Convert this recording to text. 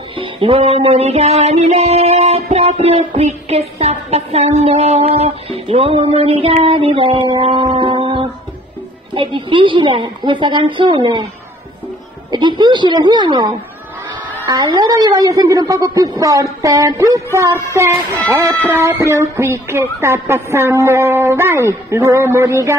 L'uomo di Galilea è proprio qui che sta passando, l'uomo di Galilea. È difficile questa canzone? È difficile, sì o no? Allora vi voglio sentire un poco più forte, più forte. È proprio qui che sta passando, vai, l'uomo di Galilea.